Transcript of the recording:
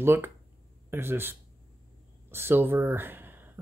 Look, there's this silver.